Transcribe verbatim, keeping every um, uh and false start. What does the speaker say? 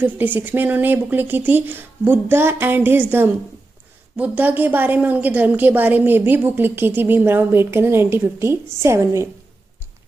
Fifty six में इन्होंने ये बुक लिखी थी। बुद्धा एंड his धर्म, बुद्धा के बारे में, उनके धर्म के बारे में भी बुक लिखी थी भीमराव अम्बेडकर ने nineteen fifty seven में।